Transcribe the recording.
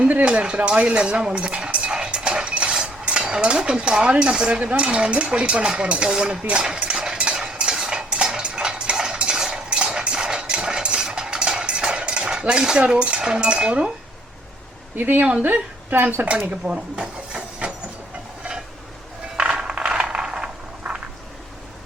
முந்திரியில் இருக்கிற ஆயில் எல்லாம் வந்துடும். அதாவது கொஞ்சம் ஆறின பிறகு தான் நம்ம வந்து பொடி பண்ண போகிறோம் ஒவ்வொன்றுத்தையும். லைட்டாக ரோஸ்ட் பண்ணால் போகிறோம். இதையும் வந்து ட்ரான்ஸ்ஃபர் பண்ணிக்க போகிறோம்.